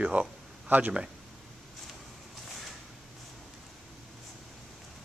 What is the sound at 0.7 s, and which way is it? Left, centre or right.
Speech, right.